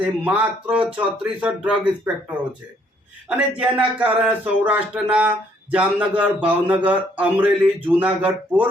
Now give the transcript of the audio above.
માત્ર 36 જ ડ્રગ ઇન્સ્પેક્ટરો છે અને જેના કારણે સૌરાષ્ટ્રના જામનગર, ભાવનગર, અમરેલી, જુનાગઢ,